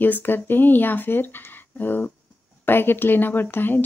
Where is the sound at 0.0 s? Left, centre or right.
Left.